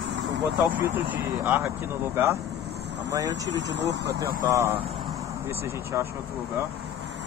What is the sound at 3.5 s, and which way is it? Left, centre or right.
Speech, right.